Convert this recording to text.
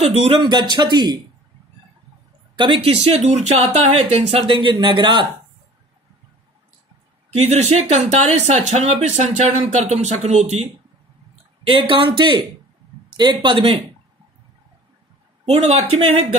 दूरम गच्छति, कवि किससे दूर चाहता है? तो आंसर देंगे नगरात। कीदृशे कंतारे सक्षणमपि संचरणं कर्तुम शक्नोति? एकांते, एक पद में। पूर्ण वाक्य में है।